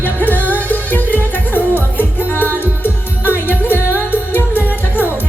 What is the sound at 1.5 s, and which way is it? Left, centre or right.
Music, left.